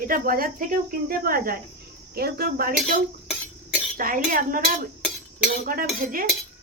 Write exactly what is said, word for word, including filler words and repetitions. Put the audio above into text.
এটা বাজার থেকেও কিনতে পাওয়া যায়, কেউ কেউ বাড়িতেও চাইলে আপনারা লঙ্কাটা ভেজে।